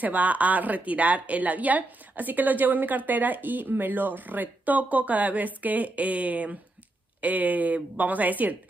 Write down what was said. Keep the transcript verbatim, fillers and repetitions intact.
Se va a retirar el labial, así que lo llevo en mi cartera y me lo retoco cada vez que, eh, eh, vamos a decir,